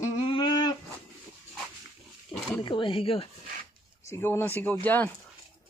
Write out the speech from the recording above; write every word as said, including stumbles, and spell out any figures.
Sigaw, sigaw. Sigaw ng sigaw dyan.